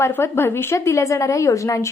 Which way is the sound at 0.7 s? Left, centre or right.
Left.